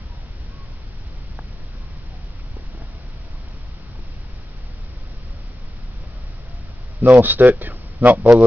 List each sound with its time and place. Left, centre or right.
7.0 s a man's voice: right